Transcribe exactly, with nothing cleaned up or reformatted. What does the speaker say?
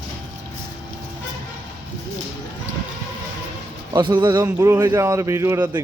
অশোকদা যখন বুড়ো হয়ে যায় আমার ভিডিওটা দেখ।